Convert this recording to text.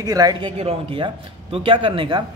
कि राइट किया कि रॉन्ग किया। तो क्या करने का,